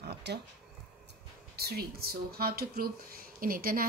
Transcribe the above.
After 3. So how to group in international.